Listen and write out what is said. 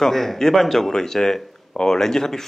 네. 일반적으로 이제 렌즈 삽입.